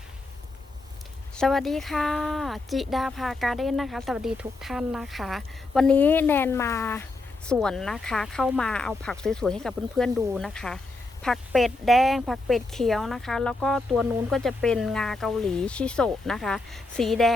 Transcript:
สวัสดีค่ะ จิดาภาการ์เด้นนะคะ สวัสดีทุกท่านนะคะ วันนี้แนนมาสวนนะคะ เข้ามาเอาผักสวยๆให้กับเพื่อนๆดูนะคะ ผักเป็ดแดง ผักเป็ดเขียวนะคะ แล้วก็ตัวนู้นก็จะเป็นงาเกาหลีชิโซะนะคะ สีแดง